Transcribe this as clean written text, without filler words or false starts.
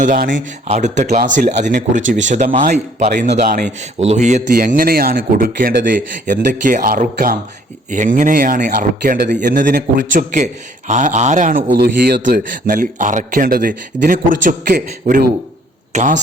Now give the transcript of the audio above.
താണ്. അടുത്ത ക്ലാസ്സിൽ അതിനെക്കുറിച്ച് വിശദമായി പറയുന്നതാണ്. ഉളുഹിയ്യത്ത് എങ്ങനെയാണ് കൊടുക്കേണ്ടത്, എന്തൊക്കെ അറുക്കാം, എങ്ങനെയാണ് അറുക്കേണ്ടത് എന്നതിനെക്കുറിച്ചൊക്കെ, ആരാണ് ഉളുഹിയ്യത്ത് അറക്കേണ്ടത്, ഇതിനെക്കുറിച്ചൊക്കെ ഒരു ക്ലാസ്.